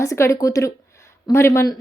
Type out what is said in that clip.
రాజుగాడి కూతురు. మరి.